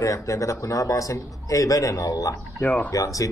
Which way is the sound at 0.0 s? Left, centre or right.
Left.